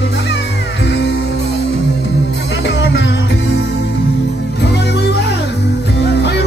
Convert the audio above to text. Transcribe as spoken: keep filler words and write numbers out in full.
Somebody, where you at? Are you